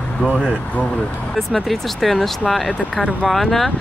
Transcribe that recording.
Go ahead, go over there. Смотрите, что я нашла. Это Карвана.